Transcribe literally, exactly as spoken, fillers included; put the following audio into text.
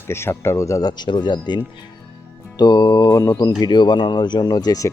আজকে সাতটা রোজা যাচ্ছে, রোজার দিন। তো নতুন ভিডিও বানানোর জন্য যে।